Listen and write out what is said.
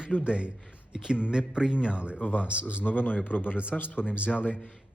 Людей, які не прийняли вас з новиною про Боже Царство, не взяли.